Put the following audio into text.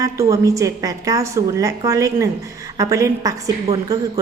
5 ตัวมี 7 8 9 0 และก็เลข 1 เอาไปเล่นปัก 10 บนก็คือกด